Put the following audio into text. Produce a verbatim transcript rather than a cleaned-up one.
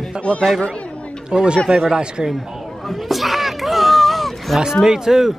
What favorite? What was your favorite ice cream? Chocolate! That's me too.